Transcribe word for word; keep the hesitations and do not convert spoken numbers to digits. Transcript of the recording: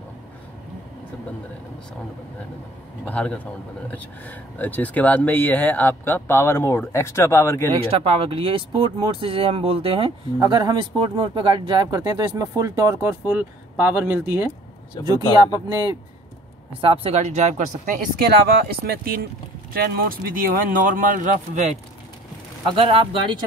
सब बंद रहने दो, साउंड बंद रहने दो, बाहर का साउंड बंद रहने। अच्छा अच्छा, इसके बाद में ये है आपका power mode, extra power के लिए। एक्स्ट्रा पावर के लिए स्पोर्ट मोड से हम बोलते हैं। हम्म अगर हम स्पोर्ट मोड पर गाड़ी ड्राइव करते हैं तो इसमें फुल टॉर्क और फुल पावर मिलती है, जो कि अच्छा, फुल पावर के। आप अपने हिसाब से गाड़ी ड्राइव कर सकते हैं। इसके अलावा इसमें तीन ट्रेन मोड्स भी दिए हुए हैं, normal, rough, wait. अगर आप गाड़ी।